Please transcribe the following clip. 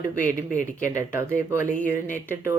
ഒരു പേടിയും പേടിക്കേണ്ട കേട്ടോ. അതേപോലെ ഈ ഒരു നെറ്റിട്ട്.